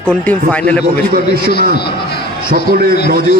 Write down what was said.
কোন টিম ফাইনালে প্রবেশ? গোলকিপার বিশ্বনাথ, সকলের নজর।